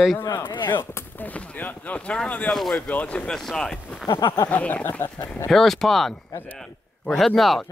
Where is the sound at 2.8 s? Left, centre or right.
Centre.